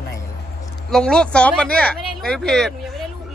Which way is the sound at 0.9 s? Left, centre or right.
Centre.